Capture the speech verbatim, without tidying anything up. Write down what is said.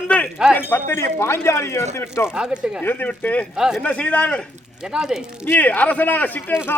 என் பத்தினியை பாஞ்சாலியை வந்து விட்டோம். ஆகட்டுங்க. இருந்து விட்டு என்ன செய்தார்கள்? என்னது? நீ அரசனாக சிற்றரசனாக.